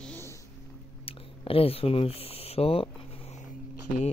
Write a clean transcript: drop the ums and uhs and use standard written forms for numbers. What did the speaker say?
Adesso non so chi.